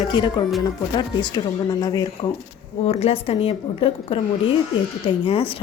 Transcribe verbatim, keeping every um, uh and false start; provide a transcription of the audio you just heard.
கீரை குழம்புலலாம் போட்டால் டேஸ்ட்டு ரொம்ப நல்லாவே இருக்கும். ஒரு கிளாஸ் தண்ணியை போட்டு குக்கரை மூடி ஏற்றிட்டேங்க.